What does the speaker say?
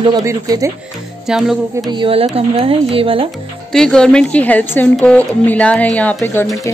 लोग अभी रुके थे, जहाँ हम लोग रुके थे ये वाला कमरा है, ये वाला, तो ये गवर्नमेंट की हेल्प से उनको मिला है यहाँ पे, गवर्नमेंट के।